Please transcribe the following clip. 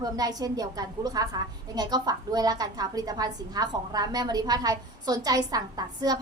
พิ่มได้เช่นเดียวกันคุณลูกค้าคะยังไงก็ฝากด้วยละกันค่ะผลิตภัณฑ์สินค้าของร้านแม่มะลิผ้าไทยสนใจสั่งตัดเสื้อ